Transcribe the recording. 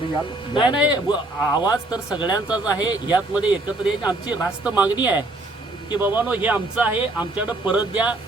नाही नाही, आवाज तर सगळ्यांचाच आहे. यातमध्ये एकत्र यायची आमची रास्त मागणी आहे की बाबांनो, हे आमचं आहे, आमच्याकडं परत द्या.